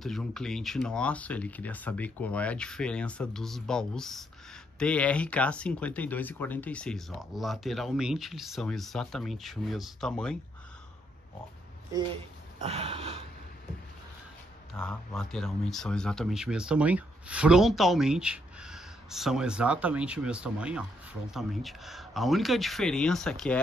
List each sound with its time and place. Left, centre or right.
0.0 s speech: centre
11.9 s a sound: centre
14.8 s speech: centre